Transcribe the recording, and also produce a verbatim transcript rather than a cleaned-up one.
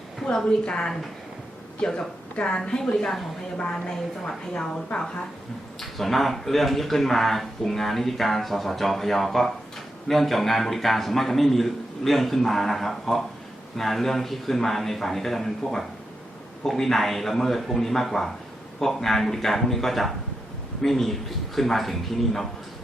ผู้รับบริการ เกี่ยวกับการให้บริการของพยาบาลในจังหวัดพะเยาหรือเปล่าคะ ส่วนมากเรื่องที่ขึ้นมากลุ่มงานนิติการสสจพะเยาก็เรื่องเกี่ยวกับงานบริการส่วนมากจะไม่มีเรื่องขึ้นมานะครับ เพราะงานเรื่องที่ขึ้นมาในฝ่ายนี้ก็จะเป็นพวกแบบ พวกวินัยละเมิดพวกนี้มากกว่า พวกงานบริการพวกนี้ก็จะ ไม่มีขึ้นมาถึงที่นี่เนาะ